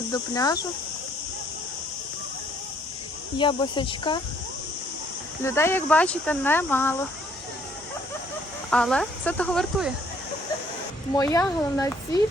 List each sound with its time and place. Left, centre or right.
0.1 s speech: centre
3.3 s speech: centre
5.4 s speech: centre
8.7 s speech: centre
11.2 s speech: centre